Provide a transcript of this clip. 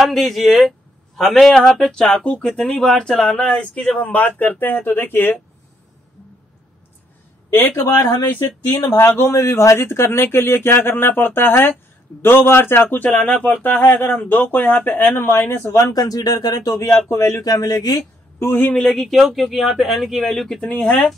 ध्यान दीजिए, हमें यहाँ पे चाकू कितनी बार चलाना है इसकी जब हम बात करते हैं तो देखिए, एक बार हमें इसे 3 भागों में विभाजित करने के लिए क्या करना पड़ता है, 2 बार चाकू चलाना पड़ता है। अगर हम 2 को यहाँ पे n-1 consider करें तो भी आपको वैल्यू क्या मिलेगी, 2 ही मिलेगी। क्यों? क्योंकि यहाँ पे n की वैल्यू कितनी है,